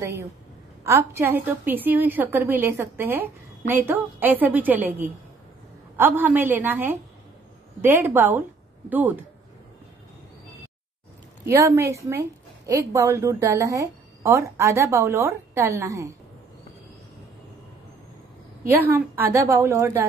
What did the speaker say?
रही हूँ। आप चाहे तो पीसी हुई शक्कर भी ले सकते हैं, नहीं तो ऐसे भी चलेगी। अब हमें लेना है 1.5 बाउल दूध। यह मैं इसमें 1 बाउल दूध डाला है और आधा बाउल और डालना है। यह हम आधा बाउल और डाल।